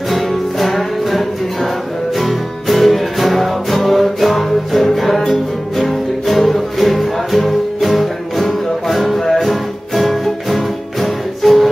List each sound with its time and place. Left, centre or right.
0.1 s music: centre